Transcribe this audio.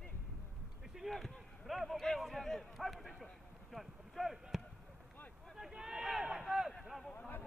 Ești în el! Bravo, băi, Orlando! Hai, Buzică! Picioare, picioare! Bravo!